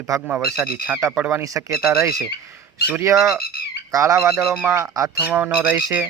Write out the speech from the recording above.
ભાગમાં વરસાદી છાંટા પડવાની શક્યતા રહેશે. સૂર્ય કાળા વાદળોમાં આથમવાનો રહેશે.